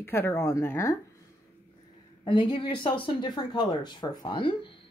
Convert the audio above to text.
Cutter on there. And then give yourself some different colors for fun.